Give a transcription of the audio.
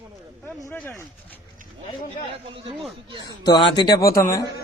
তো হাতিটা প্রথমে।